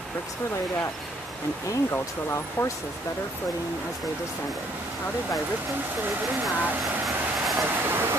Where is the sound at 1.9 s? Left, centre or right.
Left.